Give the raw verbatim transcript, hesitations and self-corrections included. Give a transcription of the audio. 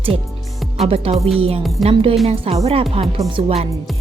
เจ็ด อบตเวียง นำโดยนางสาววราพรพรหมสุวรรณ